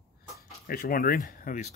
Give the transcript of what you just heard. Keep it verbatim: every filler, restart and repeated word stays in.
In case you're wondering, I have these